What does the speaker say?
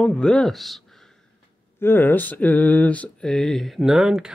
This. This is a non.